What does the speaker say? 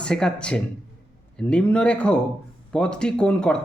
শেখাচ্ছেন। নিম্নরেখ পদটি কোন কর্তা?